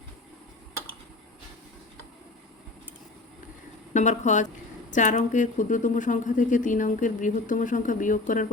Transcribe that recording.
নম্বর খ, 4 অঙ্কের ক্ষুদ্রতম সংখ্যা থেকে 3 অঙ্কের বৃহত্তম সংখ্যা বিয়োগ করার।